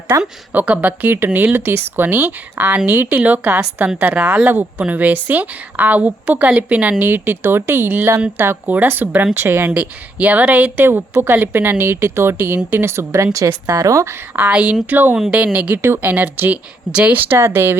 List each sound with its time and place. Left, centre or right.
0.1 s a woman's voice: right
0.5 s a woman's voice: centre; by 14.2 s right
14.3 s a woman's voice: centre
17.2 s speech: right